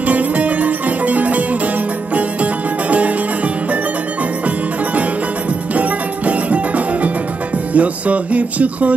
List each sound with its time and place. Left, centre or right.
0.0 s music: right
5.8 s music: right